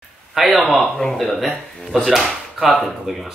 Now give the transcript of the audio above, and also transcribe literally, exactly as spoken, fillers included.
はい、どうも。ということでね、こちら、カーテン届きました。